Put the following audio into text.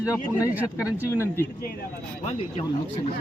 पुन्हाही शेतकऱ्यांची विनंती.